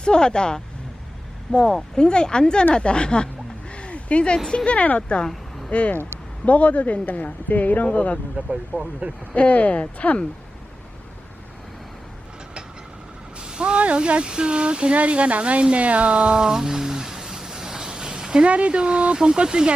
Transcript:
수하다. 뭐 굉장히 안전하다. 굉장히 친근한 어떤, 예, 먹어도 된다. 이제 이런 거 같고. 예, 참. 여기 아직도 개나리가 남아있네요. 개나리도 봄꽃 중에.